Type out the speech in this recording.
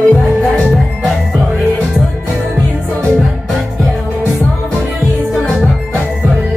Bad, bad, bad, bad boy. Toutes tes copines sont des bad, bad girls. On s'en fout du risque, on n'a pas, pas de bol.